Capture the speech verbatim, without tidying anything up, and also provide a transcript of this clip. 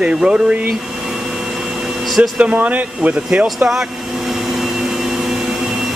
A rotary system on it with a tailstock.